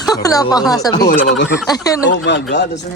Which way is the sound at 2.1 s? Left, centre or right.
Left.